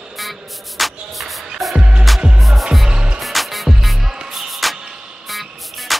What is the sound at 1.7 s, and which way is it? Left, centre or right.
Music, right.